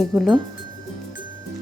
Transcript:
এগুলো।